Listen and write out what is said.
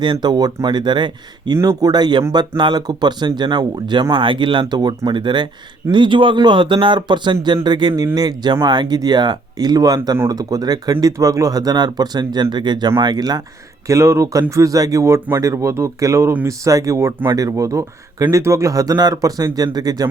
ಅಂತ ವೋಟ್ ಮಾಡಿದ್ದಾರೆ. ಇನ್ನೂ ಕೂಡ 84% ಜನ ಜಮಾ ಆಗಿಲ್ಲ ಅಂತ ವೋಟ್ ಮಾಡಿದ್ದಾರೆ. ನಿಜವಾಗ್ಲೂ 16% ಜನರಿಗೆ ನಿನ್ನೆ ಜಮಾ ಆಗಿದೆಯಾ ಇಲ್ವಾ ಅಂತ ನೋಡೋದಕ್ಕೆ ಹೋದರೆ, ಖಂಡಿತವಾಗ್ಲೂ 16% ಜನರಿಗೆ ಜಮಾ ಆಗಿಲ್ಲ. ಕೆಲವರು ಕನ್ಫ್ಯೂಸ್ ಆಗಿ ವೋಟ್ ಮಾಡಿರ್ಬೋದು, ಕೆಲವರು ಮಿಸ್ ಆಗಿ ವೋಟ್ ಮಾಡಿರ್ಬೋದು. ಖಂಡಿತವಾಗ್ಲೂ 16% ಜನರಿಗೆ ಜಮಾ.